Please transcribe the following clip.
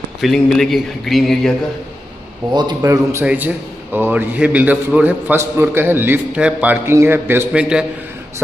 Feeling मिलेगी green area का। बहुत ही बड़ा रूम साइज है और यह बिल्डर फ्लोर है, फर्स्ट फ्लोर का है, लिफ्ट है, पार्किंग है, बेसमेंट है।